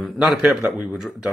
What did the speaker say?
Not a paper that we would.